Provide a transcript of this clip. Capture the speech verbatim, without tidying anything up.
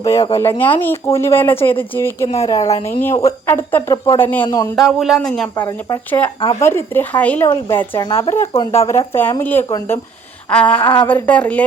ഉപയോഗമില്ല. ഞാൻ ഈ കൂലിവേല ചെയ്ത് ജീവിക്കുന്ന ഒരാളാണ്. ഇനി അടുത്ത ട്രിപ്പ് ഉടനെ ഒന്നും ഉണ്ടാവില്ല എന്ന് ഞാൻ പറഞ്ഞു. പക്ഷേ അവരിത്തിരി ഹൈ ലെവൽ ബാച്ചാണ്. അവരെ കൊണ്ട്, അവരെ ഫാമിലിയെ കൊണ്ടും അവരുടെ റിലേ.